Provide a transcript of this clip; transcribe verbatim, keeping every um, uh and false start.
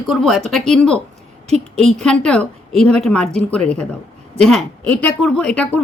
করবো, এতটা কিনবো, ঠিক এইখানটাও এইভাবে একটা মার্জিন করে রেখে দাও যে হ্যাঁ, এটা করব, এটা করবো।